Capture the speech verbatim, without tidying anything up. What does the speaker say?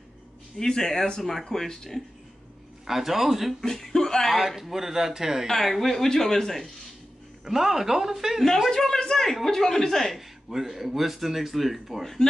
He said, answer my question. I told you. All right. I, what did I tell you? All right, what, what you want me to say? No, go on the finish. No, what you want me to say? What you want me to say? What, what's the next lyric part? No.